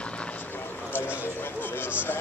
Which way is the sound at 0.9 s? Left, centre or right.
Left.